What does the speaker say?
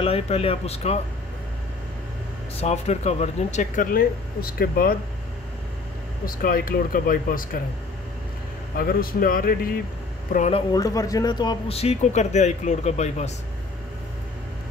आए पहले आप उसका सॉफ्टवेयर का वर्जन चेक कर लें, उसके बाद उसका आईक्लाउड का बाईपास करें। अगर उसमें ऑलरेडी पुराना ओल्ड वर्जन है तो आप उसी को कर दें आईक्लाउड का बाईपास।